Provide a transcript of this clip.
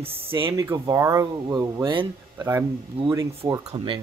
Sammy Guevara will win, but I'm rooting for Komander.